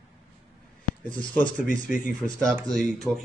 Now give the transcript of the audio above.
It's a zchus to be speaking for Stop the Talking.